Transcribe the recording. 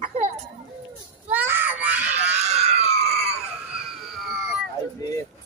عايز إيه؟